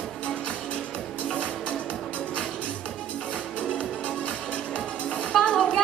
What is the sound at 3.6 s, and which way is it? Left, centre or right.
Music, left.